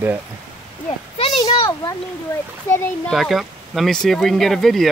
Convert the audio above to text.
Bit. Yeah. Say no. Let me do it. Say no. Back up. Let me see if we can get a video.